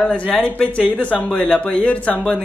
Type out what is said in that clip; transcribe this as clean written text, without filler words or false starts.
ഞാനിപ്പോ ചെയ്ത സംഭവമില്ല. അപ്പൊ ഈ ഒരു സംഭവം.